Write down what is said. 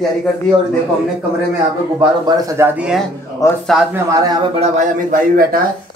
तैयारी कर दी और देखो हमने कमरे में यहाँ पे गुब्बारे उब्बारे सजा दिए हैं और साथ में हमारे यहाँ पे बड़ा भाई अमित भाई भी बैठा है।